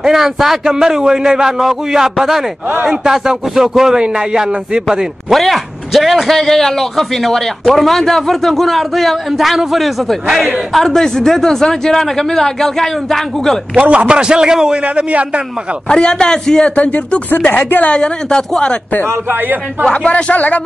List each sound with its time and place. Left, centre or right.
0.0 s a man's voice: centre
5.3 s a man's voice: centre
10.7 s speech: centre
13.7 s a man's voice: right
15.9 s speech: centre
16.7 s a woman's voice: left
19.0 s a man's voice: right
19.8 s a woman's voice: centre